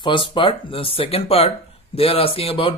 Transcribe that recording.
First part. The second part, they are asking about